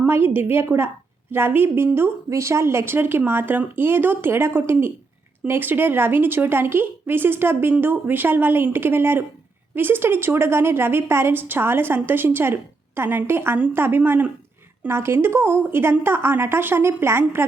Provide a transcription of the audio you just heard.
అమ్మాయి దివ్య కూడా. రవి, బిందు, విశాల్ లెక్చరర్కి మాత్రం ఏదో తేడా కొట్టింది. నెక్స్ట్ డే రవిని చూడటానికి విశిష్ట, బిందు, విశాల్ వాళ్ళ ఇంటికి వెళ్ళారు. విశిష్టని చూడగానే రవి పేరెంట్స్ చాలా సంతోషించారు. తనంటే అంత అభిమానం. నాకెందుకో ఇదంతా ఆ నటాషానే ప్లాన్.